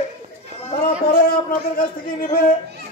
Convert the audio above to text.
তারা পরে আপনাদের কাছ থেকে নেবে।